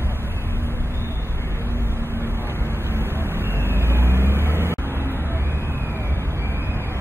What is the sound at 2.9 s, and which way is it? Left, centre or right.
Vehicle, right.